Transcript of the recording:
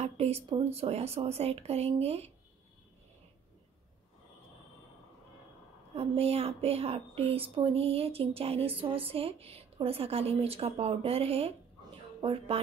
Half tea spoon soya sauce add करेंगे। अब मैं यहाँ पे half teaspoon ही ये चिंग चाइनीज़ सॉस है, थोड़ा सा काली मिर्च का पाउडर है और पानी।